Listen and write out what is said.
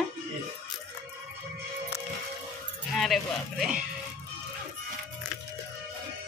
अरे बाप रे।